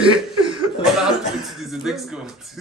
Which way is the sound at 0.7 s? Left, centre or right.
Centre.